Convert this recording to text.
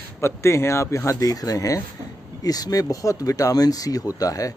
पत्ते हैं आप यहाँ देख रहे हैं, इसमें बहुत विटामिन सी होता है।